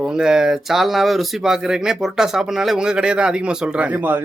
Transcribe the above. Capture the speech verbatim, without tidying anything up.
உங்கள் சால்னாவை ருசி பார்க்குறதுக்குனே புரோட்டா சாப்பிட்னாலே உங்கள் கடையை தான் அதிகமாக சொல்கிறாங்க. அதிகமாக.